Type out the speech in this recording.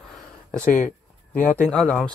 Kasi di natin alam.